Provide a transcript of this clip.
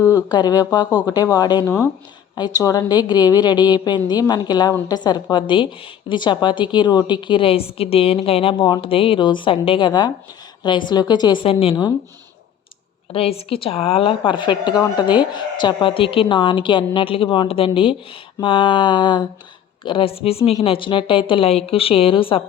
కరివేపాకు ఒకటే వాడాను. అది చూడండి, గ్రేవీ రెడీ అయిపోయింది. మనకి ఇలా ఉంటే సరిపోద్ది. ఇది చపాతీకి, రోటీకి, రైస్కి దేనికైనా బాగుంటుంది. ఈరోజు సండే కదా, రైస్లోకే చేశాను నేను. రైస్కి చాలా పర్ఫెక్ట్గా ఉంటుంది. చపాతీకి, నాన్కి అన్నిటికి బాగుంటుందండి. మా రెసిపీస్ మీకు నచ్చినట్టయితే like, share,